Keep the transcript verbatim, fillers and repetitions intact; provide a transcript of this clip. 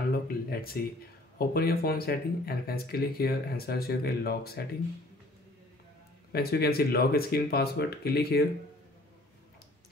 Unlock. Let's see. Open your phone setting and friends, click here and search here for lock setting. Once you can see lock screen password, click here.